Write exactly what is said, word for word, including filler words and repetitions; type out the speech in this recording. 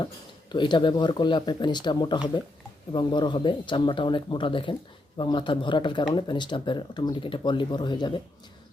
তো এটা ব্যবহার করলে আপনার পেনিসটা মোটা হবে এবং বড় হবে, চামড়াটা অনেক মোটা দেখেন, এবং মাথা ভরাটার কারণে পেনিসটা আপনার অটোমেটিক এটা পড়লেই বড় হয়ে যাবে।